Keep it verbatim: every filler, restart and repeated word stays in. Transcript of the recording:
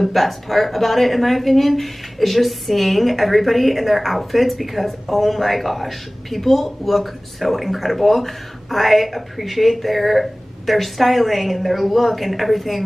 The best part about it, in my opinion, is just seeing everybody in their outfits, because oh my gosh, people look so incredible. I appreciate their their styling and their look and everything.